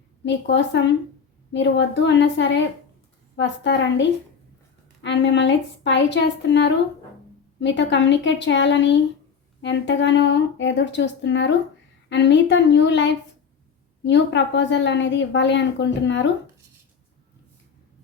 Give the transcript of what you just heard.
మీకోసం మీరు వద్దు అన్నా సరే వస్తారండి. అండ్ మిమ్మల్ని స్పై చేస్తున్నారు, మీతో కమ్యూనికేట్ చేయాలని ఎంతగానో ఎదురు చూస్తున్నారు. అండ్ మీతో new life, new proposal అనేది ఇవ్వాలి అనుకుంటున్నారు.